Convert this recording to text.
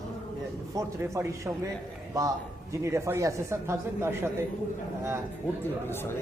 Fourth রেফারির সঙ্গে বা যিনি রেফারি অ্যাসেসার থাকবেন তার সাথে।